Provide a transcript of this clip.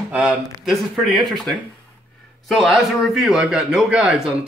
This is pretty interesting. So as a review, I've got no guides on the